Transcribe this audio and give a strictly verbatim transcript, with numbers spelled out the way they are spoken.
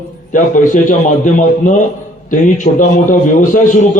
त्या पैशाच्या माध्यमातून त्यांनी छोटा मोठा व्यवसाय सुरू.